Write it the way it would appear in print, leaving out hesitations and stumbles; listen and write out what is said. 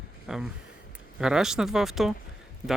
Гараж на два авто.